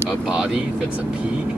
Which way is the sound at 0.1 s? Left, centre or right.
Centre.